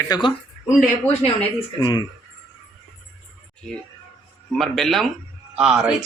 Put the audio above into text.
పెట్టుకు. ఉండే పూసినే ఉండే తీసుకు. మరి బెల్లం రైట్.